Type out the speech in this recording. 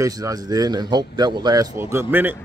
I just did, and hope that will last for a good minute.